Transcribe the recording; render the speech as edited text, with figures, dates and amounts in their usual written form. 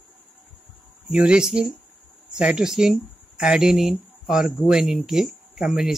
Uracil, cytosine, adenine और गुएनिन के combination.